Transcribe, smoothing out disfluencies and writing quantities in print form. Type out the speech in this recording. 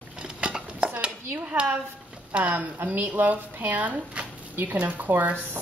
So if you have a meatloaf pan, you can of course